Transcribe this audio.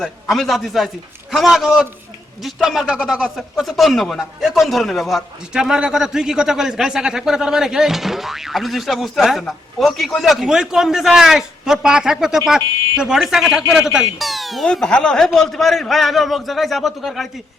আমি যাতে চাইছি, খামা খাওয়া ডিস্টার্ব মার্কা কথা করছে, করছে তোর নেবো না, এ কোন ধরনের ব্যবহার? ডিস্টার্ব মার্কা কথা তুই কি কথা বলিস? গাড়ি চাকা থাকবে না তার মানে কি? আপনি জিনিসটা বুঝতে পারছেন না, ও কি কইলো কি? তুই কম দে যাস, তোর পা থাকবে, তোর পা, তোর বডির চাকা থাকবে না তো। তাহলে তুই ভালো হয়ে বলতে পারিস ভাই আমি অমুক জায়গায় যাবো, তোর গাড়িতে।